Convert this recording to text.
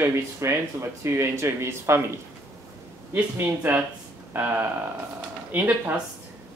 With friends or to enjoy with family. This means that in the past,